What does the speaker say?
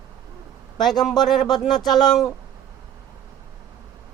পয়গম্বরের বদনা চালং।